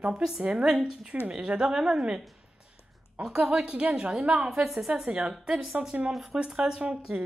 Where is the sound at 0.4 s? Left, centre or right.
Right.